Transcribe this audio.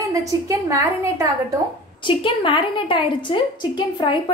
இந்த chicken marinate ஆகட்டும். Chicken marinate ஆயிருச்சு. Chicken fry.